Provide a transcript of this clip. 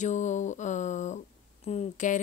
जो।